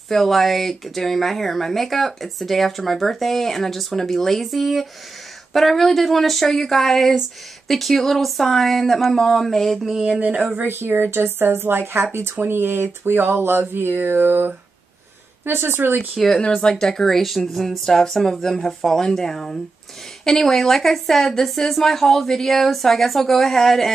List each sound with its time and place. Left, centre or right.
0.1 s speech: centre
10.2 s speech: right
10.5 s speech: right
16.2 s speech: centre